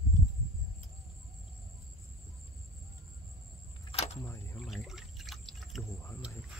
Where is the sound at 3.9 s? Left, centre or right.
Left.